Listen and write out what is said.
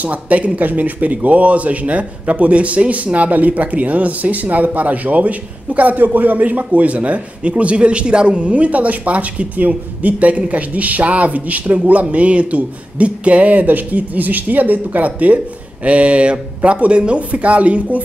A técnicas menos perigosas, né? Para poder ser ensinada ali para crianças, ser ensinada para jovens. No karatê ocorreu a mesma coisa, né? Inclusive eles tiraram muitas das partes que tinham de técnicas de chave, de estrangulamento, de quedas que existia dentro do karatê, para poder não ficar ali em